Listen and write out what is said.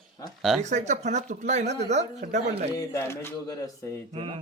हा? एक साईडचा फणा तुटलाय ना, त्याचा खड्डा पडलाय. डॅमेज वगैरे असते इथे ना.